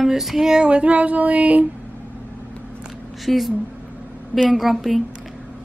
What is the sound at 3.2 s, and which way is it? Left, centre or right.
Speech, centre.